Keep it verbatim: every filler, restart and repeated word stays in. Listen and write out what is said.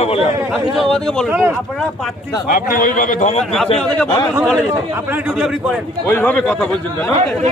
আপনি তো আমাদেরকে বলেন। আপনি ওইভাবে ধমক দিচ্ছেন, আপনার ডিউটি আপনি করেন, ওইভাবে কথা বলছেন কেন?